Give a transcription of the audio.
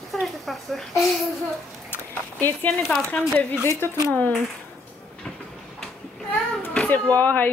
Arrête de faire ça. Étienne est en train de vider tout mon tiroir à.